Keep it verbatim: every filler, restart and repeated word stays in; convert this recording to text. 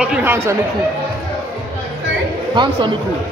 Talking Hanks Anuku. Sorry? Hanks Anuku.